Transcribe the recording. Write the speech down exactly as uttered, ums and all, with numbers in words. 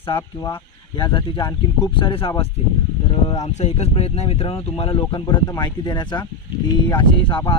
Shop किंवा या जातीचे आणखीन खूप सारे साप असतील. तर आमचा एकच प्रयत्न आहे मित्रांनो, तुम्हाला लोकांपर्यंत माहिती देण्याचा की असे साप.